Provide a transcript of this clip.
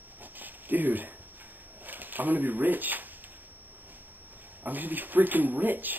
Dude, I'm gonna be rich. I'm gonna be freaking rich.